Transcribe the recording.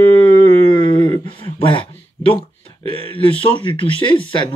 Voilà. Donc, le sens du toucher, ça nous